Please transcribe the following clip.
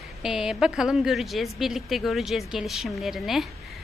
Bakalım göreceğiz. Birlikte göreceğiz gelişimlerini.